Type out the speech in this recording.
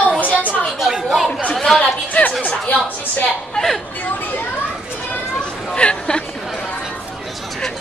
无限畅饮的服务，请各位来宾尽情享用，谢谢。丢脸。